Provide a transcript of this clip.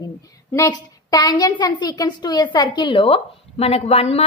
Next tangents and secants to a సర్కిల్లో మనకు 1.